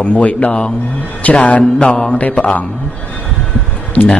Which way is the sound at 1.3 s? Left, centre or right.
Left.